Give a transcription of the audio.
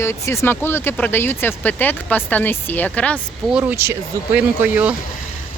Ці смаколики продаються в Петек Пастанесі, якраз поруч з зупинкою.